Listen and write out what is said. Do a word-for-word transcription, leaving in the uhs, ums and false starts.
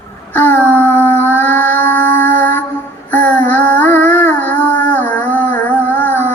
ആ ആ.